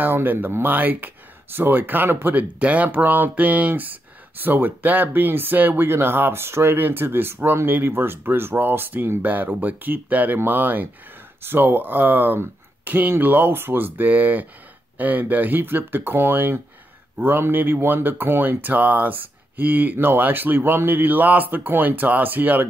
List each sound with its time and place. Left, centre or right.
0.0 s speech: right